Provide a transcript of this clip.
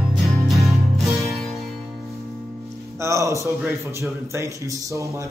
Oh, so grateful, children. Thank you so much.